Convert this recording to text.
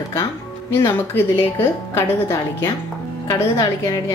എടുക്കാം. ഇനി നമുക്ക് ഇതിലേക്ക് കടുക് താളിക്കാം. കടുക് താളിക്കാനായിട്ട്.